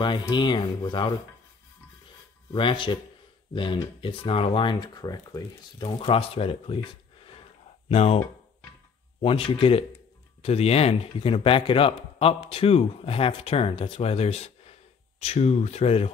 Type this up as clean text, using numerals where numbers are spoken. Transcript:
By hand without a ratchet, then it's not aligned correctly. So don't cross thread it, please. Now, once you get it to the end, you're going to back it up to a half turn. That's why there's two threaded